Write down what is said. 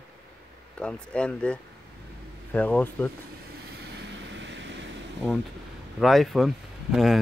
Ganz Ende verrostet und Reifen.